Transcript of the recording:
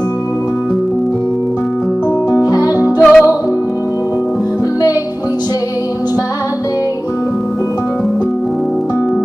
And don't make me change my name.